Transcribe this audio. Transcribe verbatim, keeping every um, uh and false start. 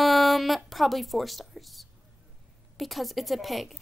Um, probably four stars. Because it's a pig.